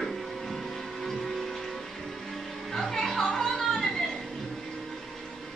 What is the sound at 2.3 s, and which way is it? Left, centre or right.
Music, centre.